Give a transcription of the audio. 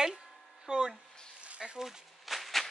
Groen. En groen.